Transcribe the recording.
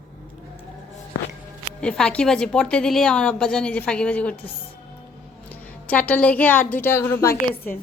এই ফাঁকিবাজি পড়তে দিলেই আমার আব্বা জানি যে ফাঁকিবাজি করতেছে। 4টা লেখে আর 2টা এখনো বাকি আছে।